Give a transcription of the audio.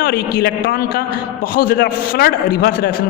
और एक इलेक्ट्रॉन का बहुत ज़्यादा flood reverse reaction.